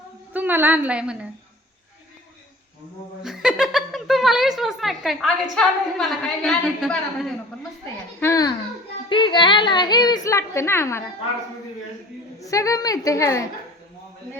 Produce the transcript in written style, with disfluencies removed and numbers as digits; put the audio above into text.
तुम्हाला आणलाय म्हण. तुम्हाला विश्वास नाही काय? अगे छान आहे, मला काय, मी आले की बारामतीवरून, पण मस्त आहे. हा, ठीक आहे. ह्याला हेवीच लागतं ना आम्हाला, सगळं मिळतं ह्याला.